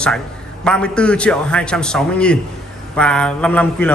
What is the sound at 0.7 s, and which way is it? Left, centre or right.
A man's voice, centre.